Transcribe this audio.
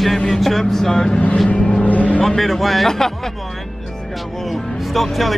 Championship, so what better way in my mind is to go, well, stop telling.